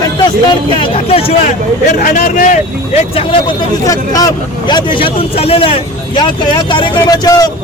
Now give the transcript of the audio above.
कंठस्नान घातल्याशिवाय हे राहणार नाही. एक चांगल्या पद्धतीचं काम या देशातून चाललेलं आहे. या कार्यक्रमाच्या.